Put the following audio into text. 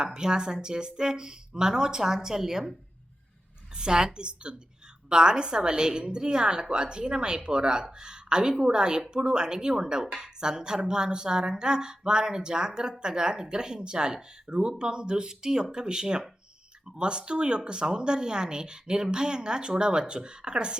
అభ్యాసం చేస్తే మనోచాంచల్యం శాంతిస్తుంది. బానిసవలే ఇంద్రియాలకు అధీనమైపోరాదు. అవి కూడా ఎప్పుడూ అణిగి ఉండవు. సందర్భానుసారంగా వారిని జాగ్రత్తగా నిగ్రహించాలి. రూపం దృష్టి యొక్క విషయం. వస్తువు యొక్క సౌందర్యాన్ని నిర్భయంగా చూడవచ్చు. అక్కడ.